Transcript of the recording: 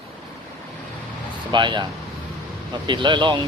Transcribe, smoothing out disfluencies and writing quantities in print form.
สบายอย่าง เราปิดเลยลอง